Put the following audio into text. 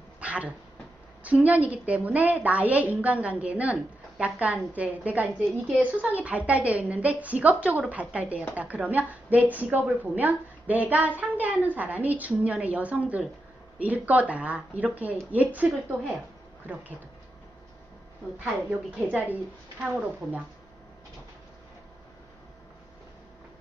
달은. 중년이기 때문에 나의 인간관계는 약간 이제 내가 이제 이게 수성이 발달되어 있는데 직업적으로 발달되었다. 그러면 내 직업을 보면 내가 상대하는 사람이 중년의 여성들일 거다. 이렇게 예측을 또 해요. 그렇게도. 달 여기 게자리 상으로 보면.